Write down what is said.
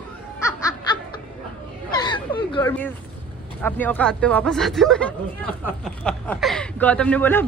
अपनी औकात पे वापस आते हुए गौतम ने बोला।